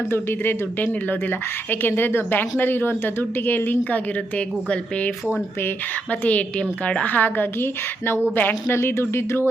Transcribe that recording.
ದುಡ್ಡಿದ್ರೆ ದುಡ್ಡೇ ನಿಲ್ಲೋದಿಲ್ಲ. ಏಕೆಂದರೆ ಅದು ಬ್ಯಾಂಕ್ನಲ್ಲಿ ಇರುವಂಥ ದುಡ್ಡಿಗೆ ಲಿಂಕ್ ಆಗಿರುತ್ತೆ ಗೂಗಲ್ ಪೇ, ಫೋನ್ಪೇ ಮತ್ತು ATM card. ಹಾಗಾಗಿ ನಾವು ಬ್ಯಾಂಕ್ನಲ್ಲಿ ದುಡ್ಡಿದ್ದರೂ.